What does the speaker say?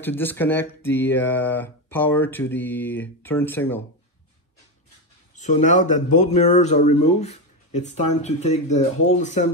To disconnect the power to the turn signal. So now that both mirrors are removed, it's time to take the whole assembly.